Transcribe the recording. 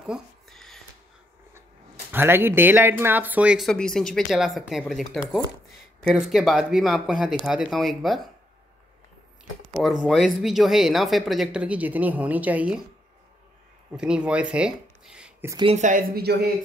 आपको। हालांकि day light में आप 100-120 इंच पे चला सकते हैं प्रोजेक्टर को। फिर उसके बाद भी मैं आपको यहाँ दिखा देता हूँ एक बार। और वॉइस भी जो है इनफ है प्रोजेक्टर की, जितनी होनी चाहिए उतनी वॉइस है। स्क्रीन साइज़ भी जो है।